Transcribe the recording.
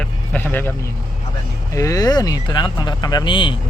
แบบนี้ เอาแบบนี้ เออ นี่ตัวนั้นต้องแบบนี้